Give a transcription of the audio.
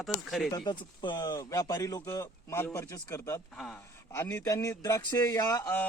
खरेदी. शेतातच व्यापारी लोक माल परचेस करतात. आणि त्यांनी द्राक्षे या.